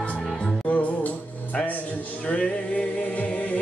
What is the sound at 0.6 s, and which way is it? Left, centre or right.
Music, left.